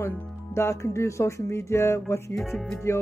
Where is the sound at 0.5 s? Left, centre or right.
Left.